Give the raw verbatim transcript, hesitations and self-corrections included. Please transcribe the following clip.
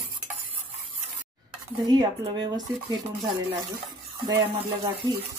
दही आपलं व्यवस्थित फेटून झालेलं आहे. दह्यामधल्या गाठी.